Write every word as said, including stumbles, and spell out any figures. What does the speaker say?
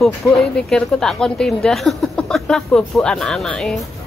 Bubuk iki pikirku tak kon pindah, malah bubuk anak-anake.